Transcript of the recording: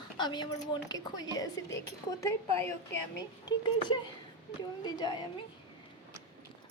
আমি আমার বোনকে খুঁজে আসি, দেখি কোথায় পাই ওকে আমি। ঠিক আছে, জলদি যাই আমি।